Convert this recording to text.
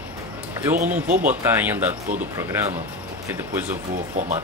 Eu não vou botar ainda todo o programa, porque depois eu vou formatar.